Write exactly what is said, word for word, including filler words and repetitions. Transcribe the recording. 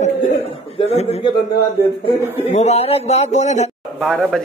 जन्मदिन के धन्यवाद देते हैं। मुबारकबाद बोले। बारह बजे।